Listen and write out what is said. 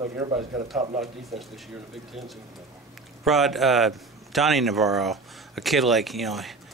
Like everybody's got a top-notch defense this year in the Big Ten seems like. Rod, Donnie Navarro, a kid like, you know,